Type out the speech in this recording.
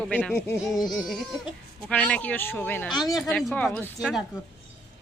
শোবে না ওখানে, নাকি ও শোবে না। আমি এখানে দেখো অবস্থা। দেখো।